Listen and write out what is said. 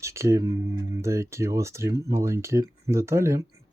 Деякі гострі маленькі деталі.